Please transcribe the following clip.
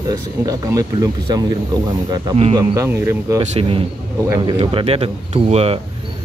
Enggak, kami belum bisa mengirim ke UHAMKA, tapi UHAMKA mengirim ke sini. UMY. Gitu. Berarti ada dua.